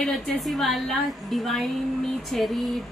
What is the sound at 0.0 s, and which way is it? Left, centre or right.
A woman's voice, centre.